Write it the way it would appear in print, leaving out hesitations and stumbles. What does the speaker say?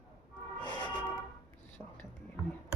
শাকটা দিয়ে।